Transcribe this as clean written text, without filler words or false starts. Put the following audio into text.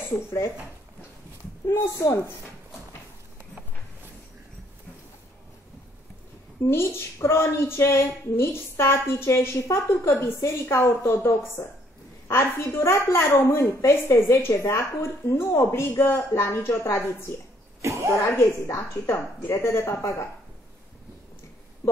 Suflet nu sunt nici cronice, nici statice și faptul că Biserica Ortodoxă ar fi durat la români peste 10 veacuri nu obligă la nicio tradiție. Dorar Ghezi, da? Cităm, Bilete de papagal.